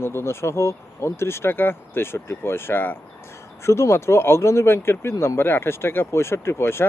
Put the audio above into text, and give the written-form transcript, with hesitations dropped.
প্রণোদনা সহ 29 টাকা 63 পয়সা। শুধুমাত্র অগ্রণী ব্যাংকের পিন নাম্বারে 28 টাকা 65 পয়সা।